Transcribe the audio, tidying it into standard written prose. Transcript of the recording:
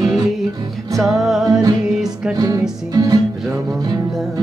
40 courtesy रमौला।